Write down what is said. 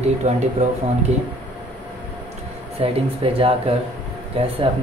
T20 Pro phone की settings पे जाकर कैसे अपने।